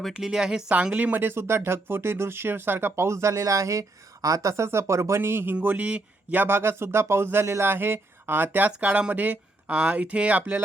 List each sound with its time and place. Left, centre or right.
0.1 s speech: centre
0.9 s speech: right
5.6 s speech: right
6.4 s speech: right